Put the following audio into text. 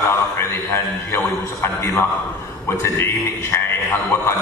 على رفع رهان الجهوي المتقدمة وتدعيم إشعاعها الوطني.